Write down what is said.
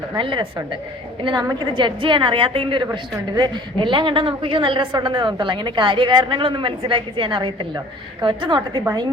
നല്ല രസമുണ്ട്. പിന്നെ നമുക്കിത് ജഡ്ജ് ചെയ്യാൻ അറിയാത്തതിന്റെ ഒരു പ്രശ്നമുണ്ട്. ഇത് എല്ലാം കണ്ടാൽ നമുക്ക് അയ്യോ നല്ല രസമുണ്ടെന്ന് തോന്നത്തുള്ളൂ. അങ്ങനെ കാര്യകാരണങ്ങളൊന്നും മനസ്സിലാക്കി ചെയ്യാൻ അറിയത്തില്ലല്ലോ. ഒറ്റ നോട്ടത്തിൽ.